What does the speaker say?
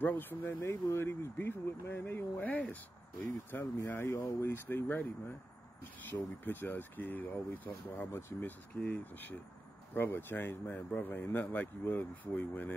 Brothers from that neighborhood he was beefing with, man, they on ass. So he was telling me how he always stay ready, man. He used to show me pictures of his kids, always talk about how much he misses kids and shit. Brother changed, man. Brother ain't nothing like he was before he went in.